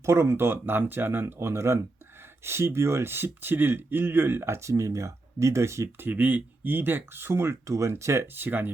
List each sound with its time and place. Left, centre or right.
0.0 s speech: right
6.1 s speech: right
7.7 s speech: right
8.4 s speech: right